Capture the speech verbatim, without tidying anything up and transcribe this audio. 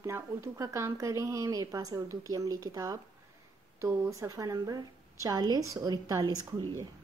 अपना उर्दू का काम कर रहे हैं। मेरे पास है उर्दू की अमली किताब, तो सफ़ा नंबर चालीस और इकतालीस खोलिए।